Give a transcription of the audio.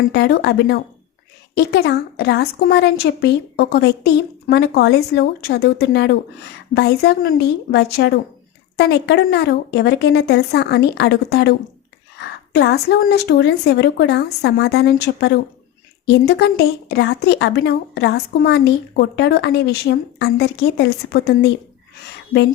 అంటాడు అభినవ్. ఇక్కడ రాజ్ కుమార్ అని చెప్పి ఒక వ్యక్తి మన కాలేజ్లో చదువుతున్నాడు. వైజాగ్ నుండి వచ్చాడు. తను ఎక్కడున్నారో ఎవరికైనా తెలుసా అని అడుగుతాడు. క్లాస్లో ఉన్న స్టూడెంట్స్ ఎవరు కూడా సమాధానం చెప్పరు. ఎందుకంటే రాత్రి అభినవ్ రాజ్ కుమార్ని కొట్టాడు అనే విషయం అందరికీ తెలిసిపోతుంది.